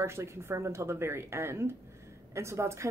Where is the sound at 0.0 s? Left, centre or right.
Right.